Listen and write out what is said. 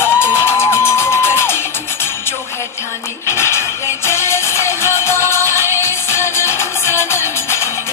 जो है ठानी जैसे हवाएं सनम सनम।